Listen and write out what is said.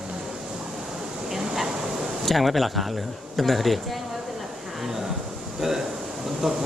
แจ้งไว้เป็นหลักฐานหรือดำเนินคดี แจ้งไว้เป็นหลักฐาน ก็เบื้องต้น